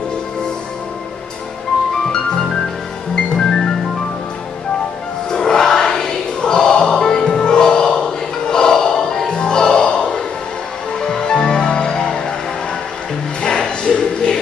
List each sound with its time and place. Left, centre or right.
2.1 s music: centre
5.3 s music: centre
13.4 s music: left